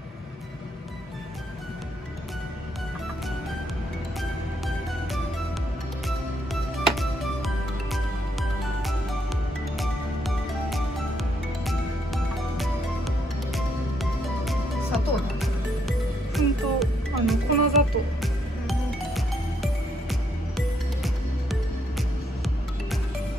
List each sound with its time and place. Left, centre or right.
6.0 s music: centre